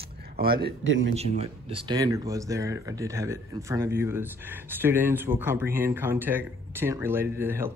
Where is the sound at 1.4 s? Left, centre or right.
Right.